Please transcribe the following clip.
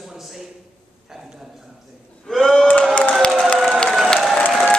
Want to say Happy Valentine's Day.